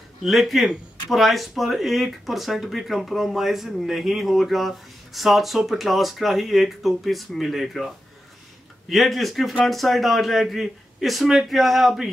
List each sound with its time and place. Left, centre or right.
0.2 s speech: centre